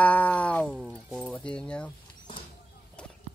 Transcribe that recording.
Wow, cô tiên nha.